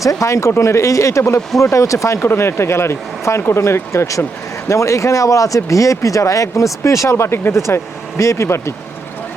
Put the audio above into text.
Fine কটনের এইটা বলে পুরোটাই হচ্ছে ফাইন কটনের একটা গ্যালারি, ফাইন কটনের কালেকশন। যেমন এখানে আবার আছে ভিআইপি, যারা একদম স্পেশাল বাটিক নিতে চায়, ভিআইপি বাটিক।